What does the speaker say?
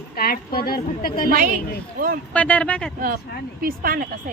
काठ पदर, फक्त कलर वेगळे. पदर बघा. पीस पान कसं आहे.